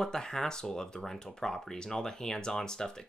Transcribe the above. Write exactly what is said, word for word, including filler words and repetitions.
Want the hassle of the rental properties and all the hands-on stuff that